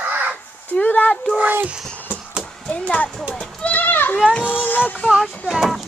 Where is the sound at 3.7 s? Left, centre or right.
Left.